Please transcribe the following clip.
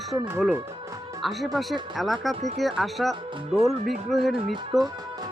হলো আশেপাশের এলাকা থেকে আসা দোল বিগ্রহের নৃত্য।